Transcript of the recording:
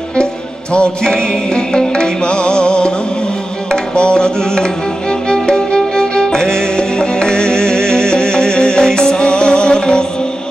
Toki iymonim boradur. Ey.